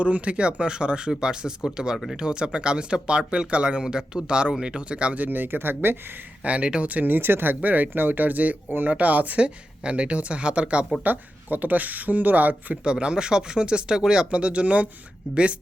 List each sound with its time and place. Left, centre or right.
0.0 s speech: right
5.1 s speech: right
6.4 s speech: right
7.0 s speech: right
7.6 s speech: right
9.4 s speech: right
11.0 s speech: right
12.7 s speech: right
14.3 s speech: right